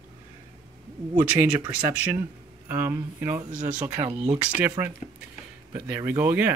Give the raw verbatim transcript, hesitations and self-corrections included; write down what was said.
Will change a perception, um, you know, so, so it kinda looks different. But there we go again.